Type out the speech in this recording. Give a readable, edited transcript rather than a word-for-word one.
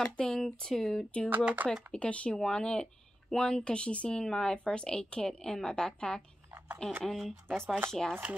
Something to do real quick because she wanted one because she seen my first aid kit in my backpack, and that's why she asked me.